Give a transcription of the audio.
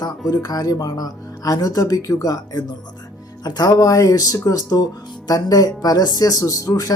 ഒരു കാര്യമാണ് അനുതപിക്കുക എന്നുള്ളത്. കർത്താവായ യേശു ക്രിസ്തു തന്റെ പരസ്യ ശുശ്രൂഷ.